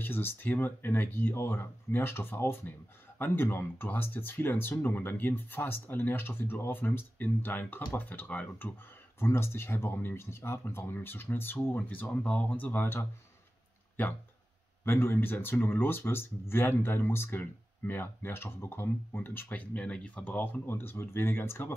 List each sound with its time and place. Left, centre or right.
0.0 s speech: left
9.2 s speech: left